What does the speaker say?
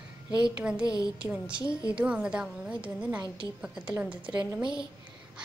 Rate வந்து 80 வந்துச்சு. இதுவும் அங்கே தான் வாங்கினோம். இது வந்து 90 பக்கத்தில் வந்தது. ரெண்டுமே.